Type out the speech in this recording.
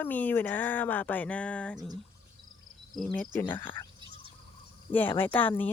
มีอยู่นะว่าไปนะนี่ มีเม็ดอยู่นะคะ แหย่ไว้ตามนี้